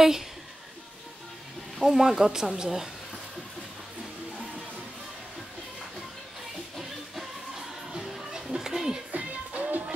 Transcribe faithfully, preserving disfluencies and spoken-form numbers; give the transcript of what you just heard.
Oh my god, Sam's there. Okay.